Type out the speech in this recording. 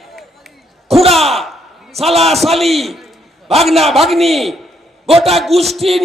খুড়া, শালা শালি, ভাগনা ভাগ্নি, গোটা গোষ্ঠী।